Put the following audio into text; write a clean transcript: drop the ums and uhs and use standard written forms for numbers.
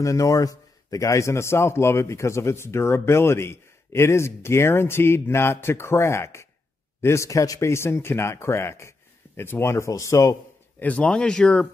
In the north, the guys in the south love it because of its durability. It is guaranteed not to crack. This catch basin cannot crack. It's wonderful. So as long as your